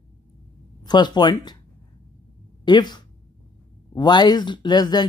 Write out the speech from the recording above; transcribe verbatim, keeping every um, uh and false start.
First point, if y is less than.